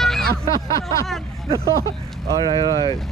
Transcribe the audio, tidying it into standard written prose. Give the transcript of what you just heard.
No. Alright.